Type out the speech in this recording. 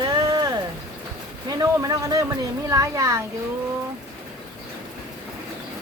เมนูแม่น้องอเนยมันนี่มีหลายอย่างอยู่